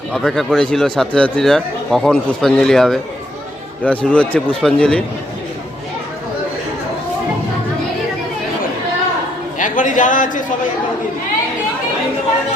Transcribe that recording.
অপেক্ষা করেছিল ছাত্রছাত্রীরা কখন পুষ্পাঞ্জলি হবে। এবার শুরু হচ্ছে পুষ্পাঞ্জলি। একবারই যারা আছে সবাই একবার দিয়ে দিন।